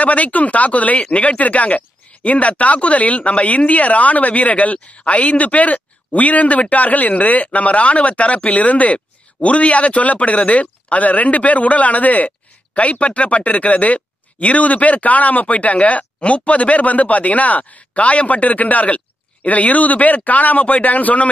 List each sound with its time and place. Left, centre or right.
0.0 s speech: left
4.9 s speech: left
13.0 s speech: left